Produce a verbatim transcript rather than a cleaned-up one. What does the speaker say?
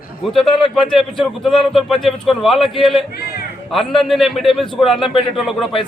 గుత్తదారులకు పని చేయించారు, గుత్తదారులతో పని చేయించుకొని వాళ్ళకి ఇయ్యలే. అన్నం తినే mid day meals కూడా అన్నం పెట్టేటోళ్ళకు కూడా పైసలు.